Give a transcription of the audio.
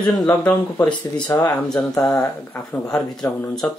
जुन लकडाउनको परिस्थिति छ, आम जनता आफ्नो घरभित्र हुनुहुन्छ।